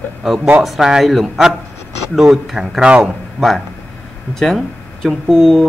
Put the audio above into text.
បកស្រាយលម្អិតដូចខាងក្រោម។ បាទ អញ្ចឹងចំពោះ